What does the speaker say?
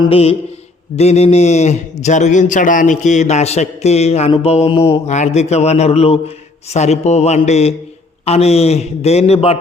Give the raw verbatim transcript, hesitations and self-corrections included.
దీనిని జరిగించడానికి నా శక్తి, అనుభవము, ఆర్థిక వనరులు సరిపోవండి అని దేన్ని బట్టి.